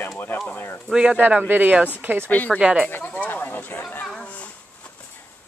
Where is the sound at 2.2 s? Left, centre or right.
Left.